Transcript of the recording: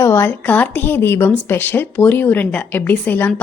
All Karthigai Deepam special பொரி உருண்டை எப்படி செய்யலாம்னு.